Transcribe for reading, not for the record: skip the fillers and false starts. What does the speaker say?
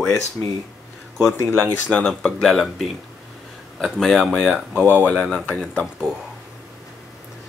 Esme, konting langis lang ng paglalambing at maya-maya mawawala ng kanyang tampo.